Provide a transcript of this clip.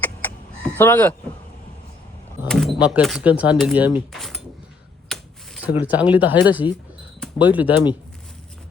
चल मागं. मक्याची कणसं आणलेली आहे आम्ही सगळी. चांगली तर आहे तशी, बघितली होती आम्ही.